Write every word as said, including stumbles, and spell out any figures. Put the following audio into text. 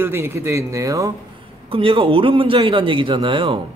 building 이렇게 돼 있네요. 그럼 얘가 옳은 문장이란 얘기잖아요.